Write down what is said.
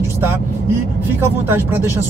tá? E fica à vontade para deixar